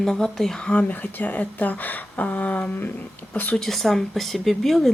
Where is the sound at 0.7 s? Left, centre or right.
Left.